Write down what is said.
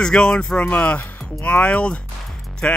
Is going from wild to